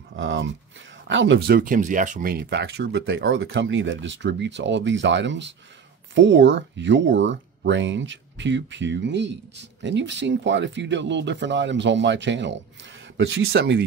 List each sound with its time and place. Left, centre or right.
0.1 s a sound: right
1.0 s speech: right
1.6 s speech: right